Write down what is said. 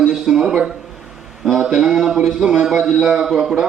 పనిచేస్తున్నారు. బట్ తెలంగాణ పోలీసులో మహబూబాబాద్ జిల్లా కూడా.